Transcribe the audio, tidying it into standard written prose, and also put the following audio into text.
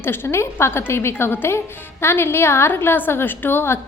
ತಕ್ಷಣ ಪಾಕ ತೆಗಿಬೇಕಾಗುತ್ತೆ. ನಾನಿಲ್ಲಿ 6 ಗ್ಲಾಸ್ ಆಗೋಷ್ಟು.